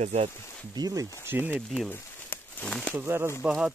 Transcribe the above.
Сказати, білий чи не білий. Тому що зараз багато.